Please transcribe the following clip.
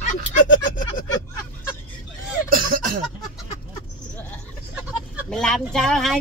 Mày làm sao hai?